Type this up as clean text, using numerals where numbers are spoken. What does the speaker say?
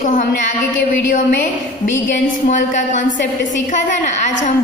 तो हमने आगे के वीडियो में big and small का कॉन्सेप्ट सीखा था ना, आज हम।